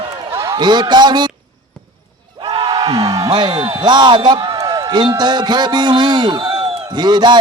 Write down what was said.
เอการิ ไม่พลาดครับอินเตอร์ KBV ที่ได้